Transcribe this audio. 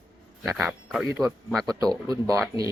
นะครับเก้าอี้นวดมาโกโตะรุ่นบอสนี้